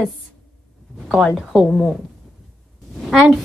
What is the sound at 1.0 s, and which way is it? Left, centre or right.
Speech, centre.